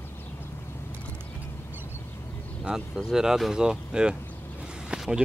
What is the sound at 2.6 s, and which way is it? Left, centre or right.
Speech, centre.